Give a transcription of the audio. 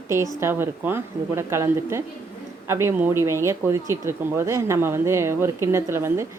டேஸ்ட்டாகவும் இருக்கும். இது கூட கலந்துட்டு அப்படியே மூடி வைங்க. கொதிச்சிட்டு இருக்கும்போது நம்ம வந்து ஒரு கிண்ணத்தில் வந்து.